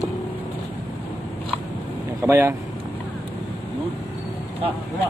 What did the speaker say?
Yan, kamay ah.